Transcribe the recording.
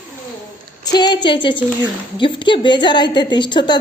ಛೇ ಛೇ ಛೇ ಛೇ, ಈ ಗಿಫ್ಟ್ಗೆ ಬೇಜಾರಾಯ್ತೈತೆ ಇಷ್ಟೊತ್ತ.